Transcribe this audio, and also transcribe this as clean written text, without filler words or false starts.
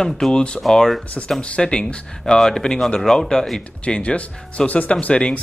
Tools or system settings, depending on the router, it changes. So system settings.